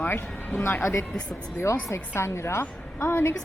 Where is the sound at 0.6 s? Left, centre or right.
Left.